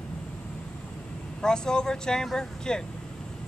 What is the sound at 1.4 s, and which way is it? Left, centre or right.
Speech, centre.